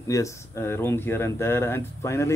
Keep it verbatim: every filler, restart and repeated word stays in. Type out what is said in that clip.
Yes, uh, roam here and there, and finally.